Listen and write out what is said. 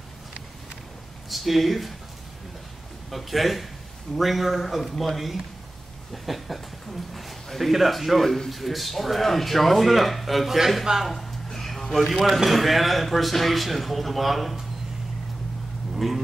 Steve? Okay. Ringer of money. I leave Pick it up, show it. to you to extract. Hold it up. Okay. Hold up the bottle. Well, do you want to do the Vanna impersonation and hold the bottle?